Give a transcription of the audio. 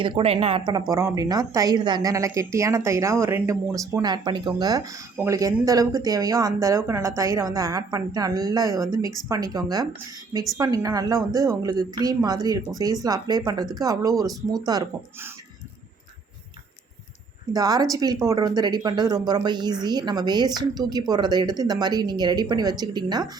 இது கூட என்ன ஆட் பண்ண போகிறோம் அப்படின்னா தயிர் தாங்க. நல்லா கெட்டியான தயிராக ஒரு 2-3 ஸ்பூன் ஆட் பண்ணிக்கோங்க. உங்களுக்கு எந்த அளவுக்கு தேவையோ அந்த அளவுக்கு நல்லா தயிரை வந்து ஆட் பண்ணிவிட்டு நல்லா இதை வந்து மிக்ஸ் பண்ணிக்கோங்க. மிக்ஸ் பண்ணிங்கன்னா நல்லா வந்து உங்களுக்கு க்ரீம் மாதிரி இருக்கும். ஃபேஸில் அப்ளை பண்ணுறதுக்கு அவ்வளோ ஒரு ஸ்மூத்தாக இருக்கும். இந்த orange feel powder வந்து ரெடி பண்ணுறது ரொம்ப ரொம்ப ஈஸி. நம்ம வேஸ்ட்டுன்னு தூக்கி போடுறதை எடுத்து இந்த மாதிரி நீங்கள் ரெடி பண்ணி வச்சுக்கிட்டிங்கன்னா.